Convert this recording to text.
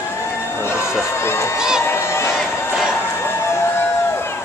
The cesspool.